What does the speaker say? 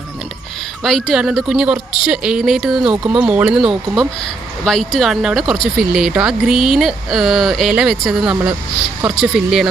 കാണുന്നുണ്ട്. വൈറ്റ് കാണുന്നത് കുഞ്ഞ് കുറച്ച് എഴുന്നേറ്റ് നിന്ന് നോക്കുമ്പോൾ, മുകളിൽ നിന്ന് നോക്കുമ്പം വൈറ്റ് കാണുന്ന അവിടെ കുറച്ച് ഫില്ല് ചെയ്യും കേട്ടോ. ആ ഗ്രീന് ഇല വെച്ചത് നമ്മൾ കുറച്ച് ഫില്ല് ചെയ്യണം.